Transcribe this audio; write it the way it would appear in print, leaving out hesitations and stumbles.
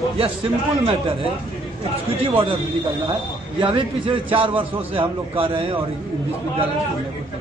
यह simple matter है, executive order भी निकलना है। यह भी पिछले 4 वर्षों से हम लोग कर रहे हैं और विश्वविद्यालय।